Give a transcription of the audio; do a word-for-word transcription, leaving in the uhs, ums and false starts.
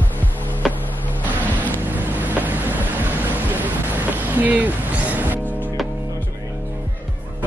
Cute.